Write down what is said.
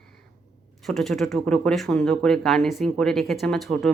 ছোটো ছোটো টুকরো করে সুন্দর করে গার্নিশিং করে রেখেছে আমার ছোটো।